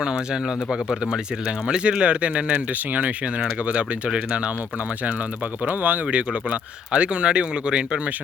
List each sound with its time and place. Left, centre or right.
0.7 s speech: centre
5.6 s speech: right
6.1 s speech: right